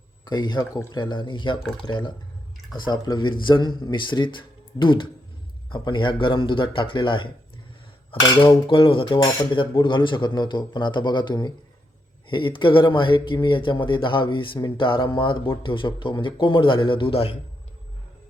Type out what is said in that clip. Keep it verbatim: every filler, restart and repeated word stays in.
काही ह्या कोपऱ्याला आणि ह्या कोपऱ्याला असं आपलं विरजण मिश्रित दूध आपण ह्या गरम दुधात टाकलेलं आहे. आता जेव्हा उकळलं होतं तेव्हा आपण त्याच्यात बोट घालू शकत नव्हतो, पण आता बघा तुम्ही, हे इतकं गरम आहे की मी याच्यामध्ये दहा वीस मिनटं आरामात बोट ठेवू शकतो, म्हणजे कोमट झालेलं दूध आहे.